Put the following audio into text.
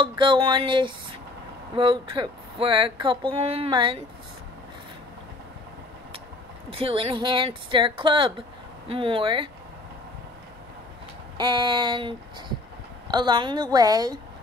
Go on this road trip for a couple of months to enhance their club more. And along the way,